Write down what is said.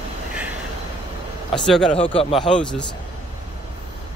I still got to hook up my hoses.